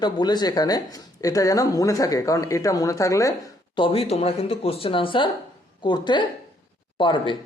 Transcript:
বলেছে এখানে, এটা যেন মনে থাকে, কারণ এটা মনে থাকলে তবেই তোমরা কিন্তু কোশ্চেন আনসার করতে পারবে।